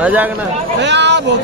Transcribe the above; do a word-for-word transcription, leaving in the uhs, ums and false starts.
जागना।